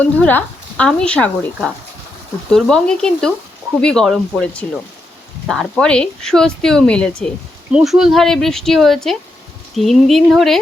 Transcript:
বন্ধুরা, আমি সাগরিকা। উত্তরবঙ্গে কিন্তু খুবই গরম পড়েছিল, তারপরে স্বস্তিও মিলেছে। মুষলধারে বৃষ্টি হয়েছে। 3 দিন ধরে।